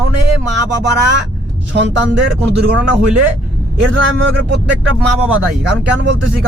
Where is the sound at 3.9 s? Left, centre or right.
Right.